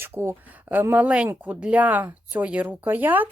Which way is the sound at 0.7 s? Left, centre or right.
Right.